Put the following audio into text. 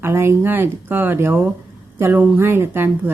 อะไรง่ายก็เดี๋ยวจะลงให้ละกันเผื่อ